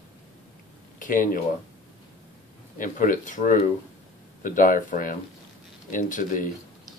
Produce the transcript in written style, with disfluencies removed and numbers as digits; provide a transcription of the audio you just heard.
Cannula and put it through the diaphragm into the